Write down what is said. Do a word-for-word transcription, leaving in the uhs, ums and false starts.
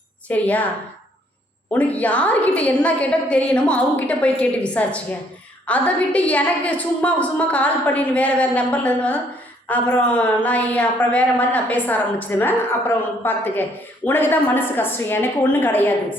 சரியா? உனக்கு யார்கிட்ட என்ன கேட்டால் தெரியணுமோ அவங்கக்கிட்ட போய் கேட்டு விசாரிச்சுக்க. அதை விட்டு எனக்கு சும்மா சும்மா கால் பண்ணின்னு வேறு வேறு நம்பர்லேருந்து அப்புறம் நான் அப்புறம் வேறு மாதிரி நான் பேச ஆரம்பிச்சிடுவேன். அப்புறம் பார்த்துக்க, உனக்கு தான் மனசு கஷ்டம், எனக்கு ஒன்றும் கிடையாது.